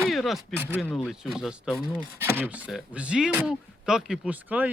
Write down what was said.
І раз підвинули цю заставну, і все. В зиму так і пускає.